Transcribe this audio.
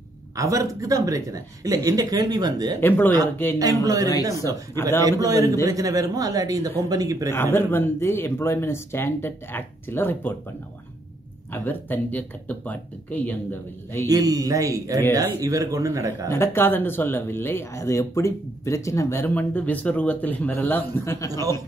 அவருக்கு தான் பிரச்சனை இல்ல. இந்த கேள்வி வந்து எம்ப்ளாயருக்கு எம்ப்ளாயருக்கு பிரச்சனை வருமோ அல்லாட்டி இந்த கம்பெனிக்கு பிரச்சனை? அவர் வந்து எம்ப்ளாய்மெண்ட் ஸ்டாண்டர்ட் ஆக்டில் ரிப்போர்ட் பண்ண வேணும். அவர் தன்னுடைய கட்டுப்பாட்டுக்கு இயங்கவில்லை. இல்லை என்றால் இவருக்கு ஒண்ணும் நடக்காது. நடக்காதுன்னு சொல்லவில்லை. அது எப்படி பிரச்சனை வரும் என்று விஸ்வரூபத்திலும் வரலாம்.